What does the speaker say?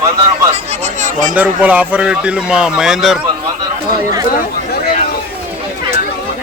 100 రూపాయలు ఆఫర్ పెట్టిల్లు మా మహేందర్.